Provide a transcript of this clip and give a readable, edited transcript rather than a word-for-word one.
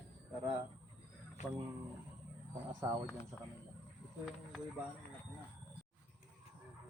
Para pang-asawa dyan sa kanila. Ito yung guyabano, malaki na.